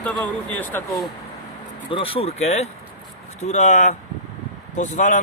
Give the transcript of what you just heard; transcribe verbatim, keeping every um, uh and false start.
Przygotował również taką broszurkę, która pozwala.